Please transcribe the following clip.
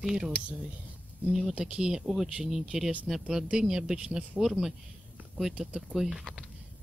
Розовый. У него такие очень интересные плоды, необычной формы. Какой-то такой.